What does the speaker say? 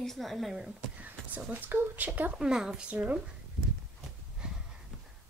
He's not in my room. So let's go check out Mav's room.